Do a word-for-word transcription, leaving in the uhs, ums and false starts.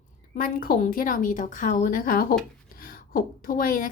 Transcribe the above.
มั่นคงที่เรามีต่อเขานะคะหก หกถ้วยนะ